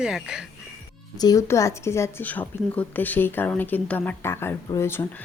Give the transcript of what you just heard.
যেহেতু আজকে যাচ্ছি শপিং করতে, সেই কারণে কিন্তু আমার টাকার প্রয়োজন।